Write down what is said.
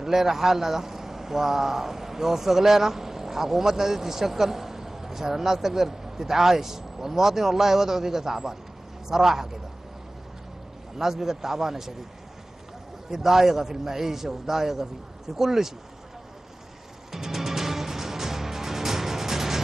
لنا حالنا ده ويوفق لنا حكومتنا دي تتشكل عشان الناس تقدر تتعايش. والمواطن والله وضعه بقى تعبان صراحة كده، الناس بقت تعبانة شديد، في ضايقة في المعيشة وضايقة في كل شيء.